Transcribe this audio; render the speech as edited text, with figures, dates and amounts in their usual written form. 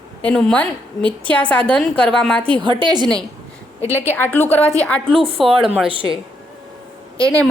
તેનું મન મિથ્યા સાધન કરવામાંથી હટે જ નહીં. એટલે કે આટલું કરવાથી આટલું ફળ મળશે એને.